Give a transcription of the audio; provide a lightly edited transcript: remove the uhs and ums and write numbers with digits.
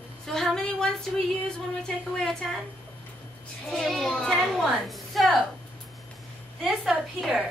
So how many ones do we use when we take away a 10? 10 ones. 10 ones. So this up here.